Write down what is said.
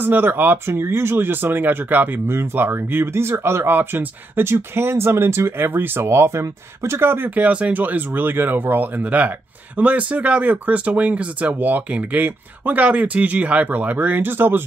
Another option. You're usually just summoning out your copy of Moonflowering View, but these are other options that you can summon into every so often. But your copy of Chaos Angel is really good overall in the deck. I'm playing a single copy of Crystal Wing because it's a walking negate. One copy of TG Hyper Librarian just help us